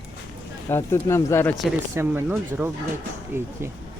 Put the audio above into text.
А тут нам зараз через 7 минут зроблять эти.